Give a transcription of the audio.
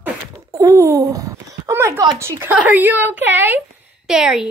Ooh. Oh my god, Chica, are you okay? There you